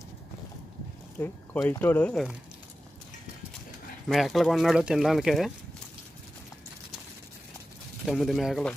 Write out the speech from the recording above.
కొయ్యటోడు మేకలు కొన్నాడు తినడానికి, 9 మేకలు.